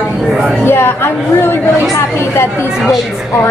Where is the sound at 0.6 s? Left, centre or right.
Left.